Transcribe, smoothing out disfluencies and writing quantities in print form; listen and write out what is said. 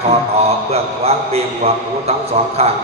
ข้อต่อเบื้องขวางปีกหนวกหูทั้งสองข้าง